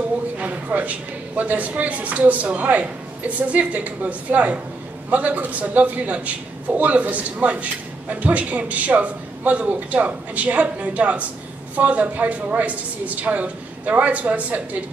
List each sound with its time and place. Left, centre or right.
0.4 s a man's voice: right